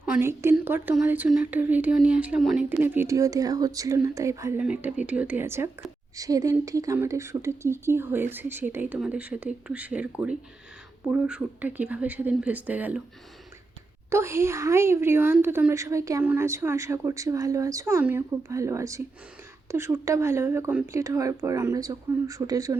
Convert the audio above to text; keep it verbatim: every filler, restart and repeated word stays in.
অনেক দিন পর তোমাদের জন্য একটা ভিডিও নিয়ে আসলাম। অনেক দিনে ভিডিও দেওয়া হচ্ছিল না, তাই ভাবলাম একটা ভিডিও দেওয়া যাক। সেদিন ঠিক আমাদের শ্যুটে কী কী হয়েছে সেটাই তোমাদের সাথে একটু শেয়ার করি, পুরো শ্যুটটা কীভাবে সেদিন ভেস্তে গেল। তো হে হাই এভরিওয়ান, তো তোমরা সবাই কেমন আছো? আশা করছি ভালো আছো, আমিও খুব ভালো আছি। তো শ্যুটটা ভালোভাবে কমপ্লিট হওয়ার পর আমরা যখন শ্যুটের জন্য